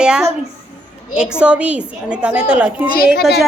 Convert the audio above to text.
120. અને તમે તો લખ્યું છે 1000.